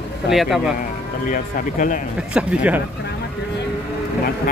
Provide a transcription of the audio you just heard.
Terlihat apa? Terlihat sapi galak. Sapi galak.